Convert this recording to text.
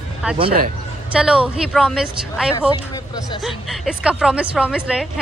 अच्छा चलो, ही promised, I hope इसका प्रॉमिस प्रॉमिस रहे।